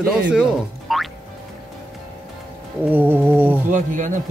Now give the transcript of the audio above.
나왔어요. 오. 부화 기간은.